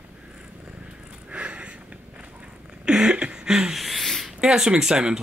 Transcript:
We have some excitement.